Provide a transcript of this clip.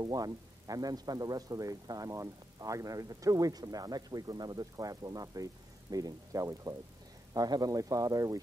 1, and then spend the rest of the time on argument. 2 weeks from now, next week, remember, this class will not be meeting. Shall we close? Our Heavenly Father, we